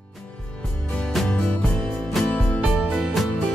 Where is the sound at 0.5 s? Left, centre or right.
Centre.